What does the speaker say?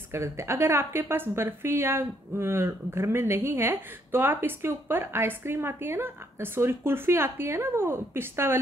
कर देते हैं। अगर आपके पास बर्फ़ी या घर में नहीं है तो आप इसके ऊपर आइसक्रीम आती है ना, सॉरी कुल्फ़ी आती है ना, वो पिस्ता वाली।